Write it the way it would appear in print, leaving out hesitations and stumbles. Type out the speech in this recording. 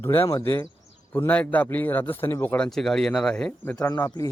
धुळ्यामध्ये पुन्हा एकदा आपली राजस्थानी बोकडांची गाडी येणार आहे. मित्रांनो, आपली.